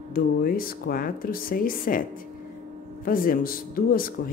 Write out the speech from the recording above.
2, 4, 6, 7. Fazemos duas correntes.